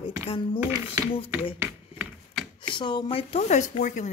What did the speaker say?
It can move smoothly. So my daughter is working on